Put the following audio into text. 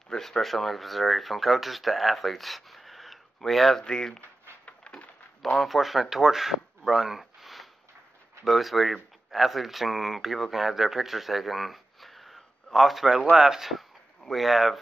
Special Olympics Missouri, from coaches to athletes. We have the law enforcement torch run booth where athletes and people can have their pictures taken. Off to my left, we have